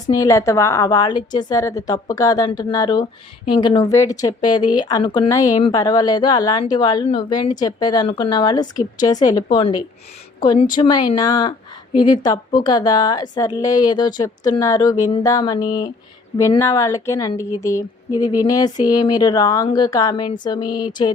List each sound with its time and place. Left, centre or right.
0.1 s a woman's voice: centre